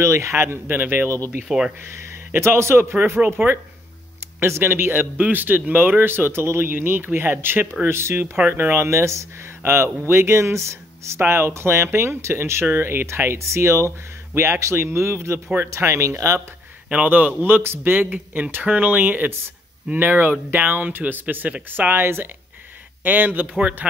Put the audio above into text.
Really hadn't been available before. It's also a peripheral port. This is going to be a boosted motor, so it's a little unique. We had Chip Ursu partner on this. Wiggins style clamping to ensure a tight seal. We actually moved the port timing up, and although it looks big internally, it's narrowed down to a specific size, and the port